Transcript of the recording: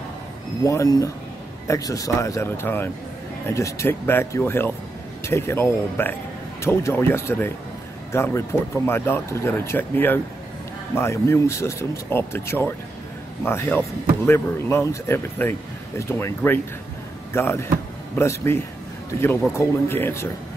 One exercise at a time, and just take back your health. Take it all back. Told y'all yesterday, got a report from my doctors that have checked me out. My immune system's off the chart. My health, liver, lungs, everything is doing great. God bless me to get over colon cancer.